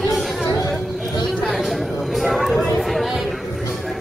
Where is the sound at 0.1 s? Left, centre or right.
Centre.